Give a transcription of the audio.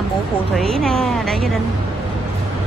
Mụ phù thủy nè, đại gia đình.